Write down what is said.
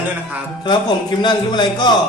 ด้วยนะครับ ครับผมคลิปหน้าคลิปอะไรก็